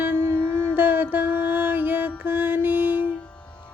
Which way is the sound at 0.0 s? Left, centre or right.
Right.